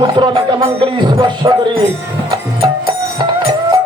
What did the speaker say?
পুত্র আমি কেমন করে স্পর্শ করি।